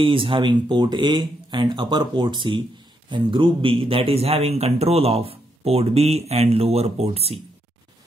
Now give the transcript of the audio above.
Is having port A and upper port C, and group B that is having control of port B and lower port C.